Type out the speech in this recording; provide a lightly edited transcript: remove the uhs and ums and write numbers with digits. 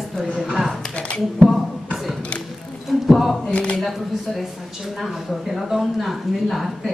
Storia dell'arte, un po' la professoressa ha accennato che la donna nell'arte.